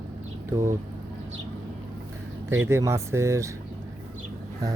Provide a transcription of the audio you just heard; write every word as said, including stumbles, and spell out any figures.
তো এতে মাছের।